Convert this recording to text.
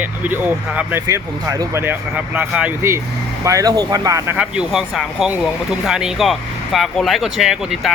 วิดีโอนะครับในเฟซผมถ่ายรูปไปแล้วนะครับ ราคาอยู่ที่ใบละ 6,000 บาทนะครับ อยู่คลอง3คลองหลวงปทุมธานีก็ฝากกดไลค์กดแชร์กดติดตาม